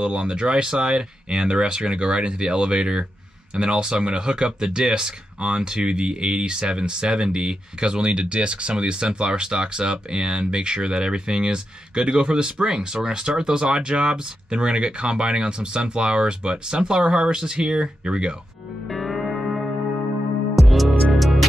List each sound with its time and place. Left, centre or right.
0.0 s speech: right
12.6 s speech: right
18.9 s music: centre
20.5 s music: centre